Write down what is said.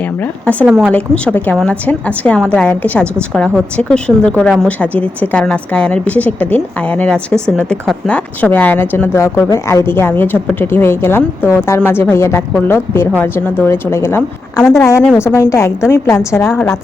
আমরা। আসসালামু আলাইকুম, সবাই কেমন আছেন? আজকে আমাদের আয়ানকে সাজগোজ করা হচ্ছে, খুব সুন্দর করে আম্মু সাজিয়ে দিচ্ছে, কারণ আজকে আয়ানের বিশেষ একটা দিন। আয়ানের আজকে সুন্নতে খতনা। সবাই আয়ানের জন্য দোয়া করবেন। আর এদিকে আমিও ঝটপট রেডি হয়ে গেলাম। তো তার মাঝে ভাইয়া ডাক পড়লো, বের হওয়ার জন্য দৌড়ে চলে গেলাম। আমাদের আয়ানের মুসলমানিটা একদমই প্ল্যান ছাড়া, রাত।